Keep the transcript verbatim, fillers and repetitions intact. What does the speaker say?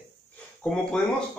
Como podemos